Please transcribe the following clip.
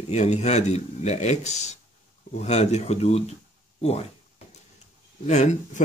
يعني هذه ل x وهذه حدود y. الآن.